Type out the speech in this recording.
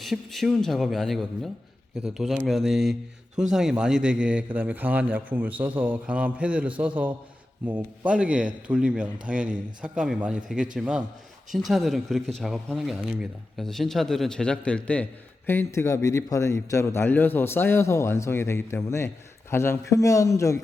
쉬운 작업이 아니거든요. 그래서 도장면이 손상이 많이 되게, 그 다음에 강한 약품을 써서 강한 패드를 써서 뭐 빠르게 돌리면 당연히 삭감이 많이 되겠지만 신차들은 그렇게 작업하는 게 아닙니다. 그래서 신차들은 제작될 때 페인트가 미립화된 입자로 날려서 쌓여서 완성이 되기 때문에 가장 표면적